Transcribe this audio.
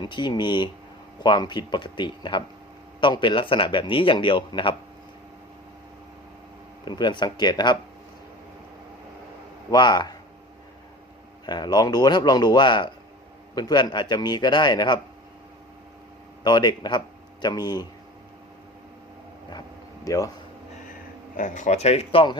ที่มีความผิดปกตินะครับ ต้องเป็นลักษณะแบบนี้อย่างเดียวนะครับ เพื่อนๆสังเกตนะครับ ว่า ลองดูนะครับลองดูว่า เพื่อนๆอาจจะมีก็ได้นะครับ ดอเด็กนะครับจะมี นะครับเดี๋ยว ขอใช้กล้อง